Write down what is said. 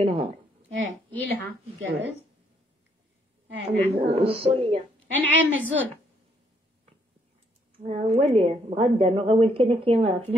Nhar. Yelha, igerrez. Nɛam. Sonia. Anɛam, azul. Wali, bɣiɣ ad d-rnuɣ awal kan akka ɣef les